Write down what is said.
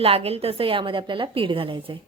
लागेल तसं यामध्ये आपल्याला पीठ घालायचं आहे.